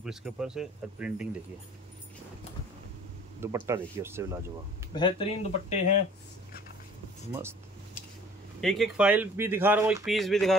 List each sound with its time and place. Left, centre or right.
0.0 s speech: centre
3.3 s speech: centre
4.9 s speech: centre
8.5 s speech: centre